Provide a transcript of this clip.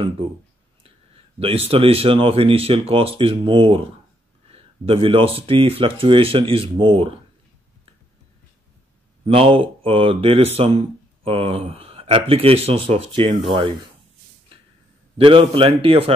To. The installation of initial cost is more. The velocity fluctuation is more. Now there is some applications of chain drive. There are plenty of